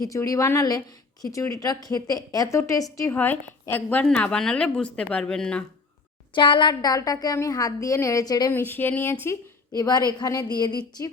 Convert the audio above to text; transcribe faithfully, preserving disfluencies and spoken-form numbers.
খিচুড়ি বানালে খিচুড়িটা খেতে এত টেস্টি হয়, একবার না বানালে বুঝতে পারবেন না। চাল আর ডালটাকে আমি হাত দিয়ে নেড়েচেড়ে মিশিয়ে নিয়েছি। এবার এখানে দিয়ে দিচ্ছি।